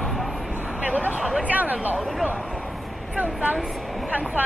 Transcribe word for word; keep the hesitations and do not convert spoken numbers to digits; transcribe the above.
美国就好多这样的楼，就这种正方形、宽宽。